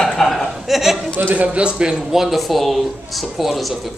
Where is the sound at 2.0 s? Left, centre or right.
Centre.